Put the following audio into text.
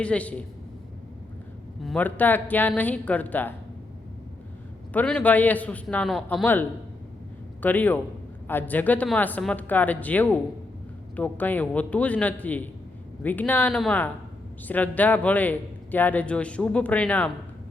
જશે. મરતા ક્યાં નહીં કરતા. પ્રવીણભાઈએ સૂચનાનો અમલ કર્યો. આ જગતમાં ચમત્કાર જેવું તો કંઈ હોતું જ નથી. વિજ્ઞાનમાં શ્રદ્ધા ભળે ત્યારે જો શુભ પરિણામ.